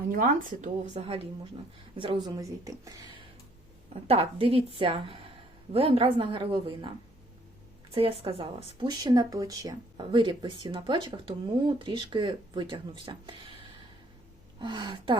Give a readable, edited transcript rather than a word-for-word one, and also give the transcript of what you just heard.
Нюанси, то взагалі можна з розуму зійти. Так, дивіться, V-образна горловина. Це я сказала, спущене плече. Виріб висів на плечиках, тому трішки витягнувся. Так.